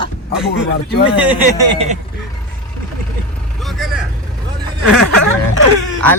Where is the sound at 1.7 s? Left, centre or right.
Right.